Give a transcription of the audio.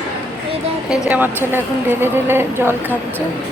এই যে আমার ছেলে এখন ঢেলে ঢেলে জল খাচ্ছে।